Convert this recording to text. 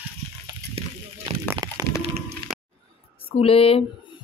স্কুলে।